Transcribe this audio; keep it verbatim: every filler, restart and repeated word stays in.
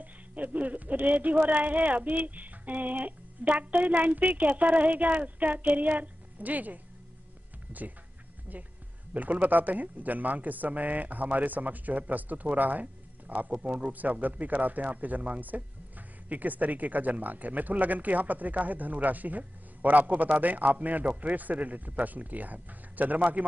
Ready हो रहा है अभी, डॉक्टरी लाइन पे कैसा रहेगा उसका करियर? जी जी जी जी बिल्कुल बताते हैं। जन्मांक इस समय हमारे समक्ष जो है प्रस्तुत हो रहा है, आपको पूर्ण रूप से अवगत भी कराते हैं आपके जन्मांक से कि किस तरीके का जन्मांक है। मिथुन लगन की यहाँ पत्रिका है, धनु राशि है और आपको बता दें आपने डॉक्टरेट से रिलेटेड प्रश्न किया है। चंद्रमा की।